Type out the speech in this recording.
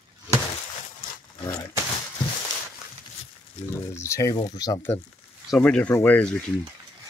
Yeah. All right. There's a table for something. So many different ways we can.